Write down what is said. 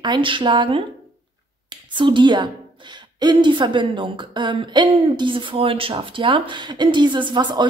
Einschlagen zu dir, in die Verbindung, in diese Freundschaft, ja, in dieses, was euch